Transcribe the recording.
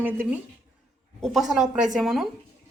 मी उपासाला वापरायचे म्हणून.